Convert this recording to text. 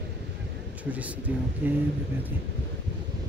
Churi studio ke.